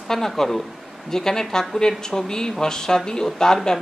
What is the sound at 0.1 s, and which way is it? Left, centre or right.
Speech, centre.